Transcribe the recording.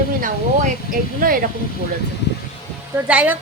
না, ও এইগুলো এরকম করেছে। তো যাই হোক।